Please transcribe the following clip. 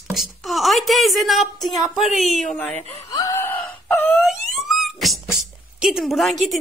Ay teyze ne yaptın ya? Parayı yiyorlar ya. Ay yiyorlar. Kışt, kışt. Gidin buradan gidin.